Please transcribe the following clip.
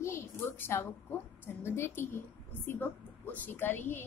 है वो एक शावक को जन्म देती है। उसी वक्त वो शिकारी है।